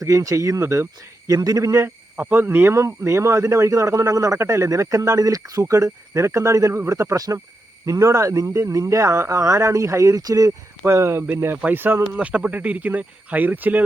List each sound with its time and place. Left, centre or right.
0.0 s speech: right
1.3 s speech: right
2.1 s speech: right
10.8 s speech: right